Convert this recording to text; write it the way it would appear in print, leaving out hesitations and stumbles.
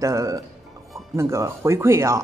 的那个回馈啊。